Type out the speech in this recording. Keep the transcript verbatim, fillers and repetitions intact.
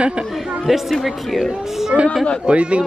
They're super cute. What do you think?